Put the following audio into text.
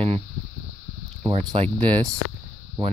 Where it's like this, 1